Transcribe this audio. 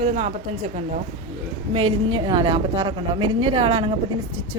45ഒക്കെ ഉണ്ടാവും. മെലിഞ്ഞ് 46ഒക്കെ ഉണ്ടാവും. മെലിഞ്ഞ ഒരാളാണെങ്കിൽ അപ്പോൾ ഇതിന് സ്റ്റിച്ച്.